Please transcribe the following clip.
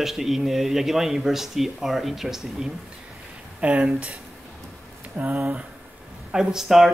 Especially in Jagiellonian University, are interested in. And I would start.